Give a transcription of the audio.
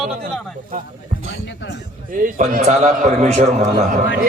पंचाला परमेश्वर माना.